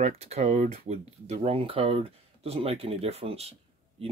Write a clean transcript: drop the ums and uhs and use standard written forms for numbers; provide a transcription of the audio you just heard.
Correct code with the wrong code, doesn't make any difference. You